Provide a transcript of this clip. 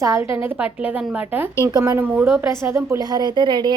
Salt అనేది పట్టలేదన్నమాట. ఇంకా మన మూడో ప్రసాదం పులిహోర అయితే రెడీ.